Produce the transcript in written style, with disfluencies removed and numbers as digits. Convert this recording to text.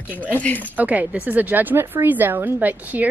With. Okay, this is a judgment-free zone, but here